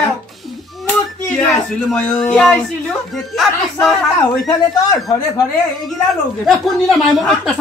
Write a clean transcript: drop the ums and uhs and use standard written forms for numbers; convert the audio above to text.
তিয়াইছিলো ময়ো। তিয়াইছিলো। যেতিয়া হৈ ফেলে তই ঘৰে ঘৰে এইগিলা লগ। কোনদিনা মায়ে মোক।